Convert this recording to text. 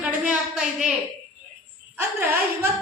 ಕಡಿಮೆ ಆಗ್ತಾ ಇದೆ. ಅಂದ್ರ ಇವತ್ತು.